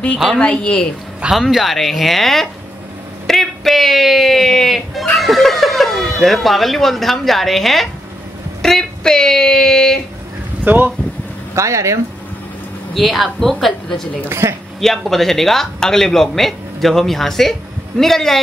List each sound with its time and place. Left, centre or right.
0.4 s speech: centre
1.3 s speech: centre
10.6 s speech: right
11.5 s speech: right
12.9 s speech: centre